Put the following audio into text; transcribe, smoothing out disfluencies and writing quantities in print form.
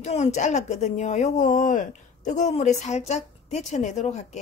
뚱은 잘랐거든요. 요걸 뜨거운 물에 살짝 데쳐내도록 할게요.